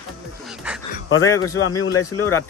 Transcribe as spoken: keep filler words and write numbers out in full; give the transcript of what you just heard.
সঁচাকৈ কৈছোঁ, আমি ওলাইছিলোঁ ৰাতি।